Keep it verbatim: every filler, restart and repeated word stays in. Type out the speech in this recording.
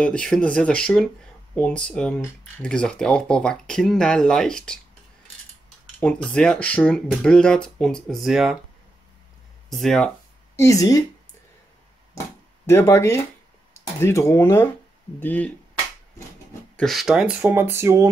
Ich finde es sehr, sehr schön und ähm, wie gesagt, der Aufbau war kinderleicht und sehr schön bebildert und sehr, sehr easy. Der Buggy, die Drohne, die Gesteinsformation.